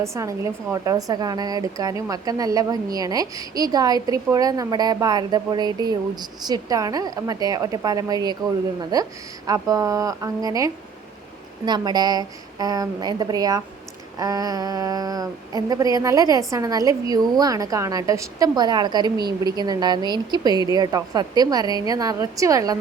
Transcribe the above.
ആണെങ്കിലും ഫോട്ടോസൊക്കെ കാണാൻ എടുക്കാനും ഒക്കെ നല്ല ഭംഗിയാണ്. ഈ ഗായത്രി പുഴ നമ്മുടെ ഭാരതപ്പുഴയായിട്ട് യോജിച്ചിട്ടാണ് മറ്റേ ഒറ്റപ്പാലം വഴിയൊക്കെ ഒഴുകുന്നത്. അപ്പോൾ അങ്ങനെ നമ്മുടെ എന്താ പറയുക, നല്ല രസമാണ്, നല്ല വ്യൂ ആണ് കാണാൻ കേട്ടോ. ഇഷ്ടം പോലെ ആൾക്കാർ മീൻ പിടിക്കുന്നുണ്ടായിരുന്നു. എനിക്ക് പേടി കേട്ടോ, സത്യം പറഞ്ഞു കഴിഞ്ഞാൽ നിറച്ച് വെള്ളം.